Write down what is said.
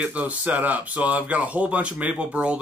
Get those set up. So I've got a whole bunch of maple burl.